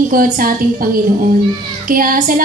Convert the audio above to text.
Lingkod sa ating Panginoon. Kaya salamat.